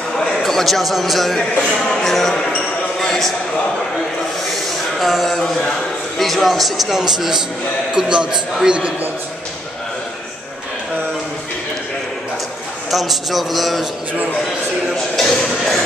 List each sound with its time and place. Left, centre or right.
0.4 s a man's voice: centre
1.6 s speech: centre
3.0 s a sound: centre
4.9 s a man's voice: centre; by 8.9 s right
12.9 s speech: centre
15.3 s speech: centre